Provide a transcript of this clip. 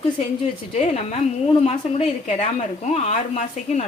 செஞ்சு வச்சுட்டு நம்ம 3 மாதம் கூட இது கெடாமல் இருக்கும். 6 மாதத்துக்கும்.